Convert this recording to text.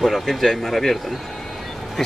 Bueno, aquel ya es mar abierto, ¿no?